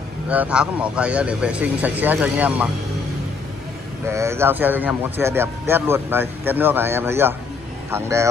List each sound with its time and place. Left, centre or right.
0.3 s speech: centre
4.1 s a man's voice: centre